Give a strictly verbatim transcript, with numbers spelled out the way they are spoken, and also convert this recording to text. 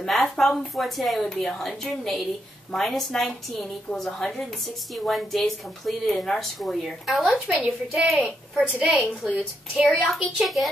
The math problem for today would be a hundred eighty minus nineteen equals a hundred sixty-one days completed in our school year. Our lunch menu for today, for today includes teriyaki chicken,